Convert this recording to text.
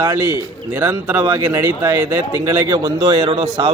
ದಾಳಿ ನಿರಂತರವಾಗಿ ನಡೀತಾ ಇದೆ. ತಿಂಗಳಿಗೆ 1-2 ಸಾವಿರ.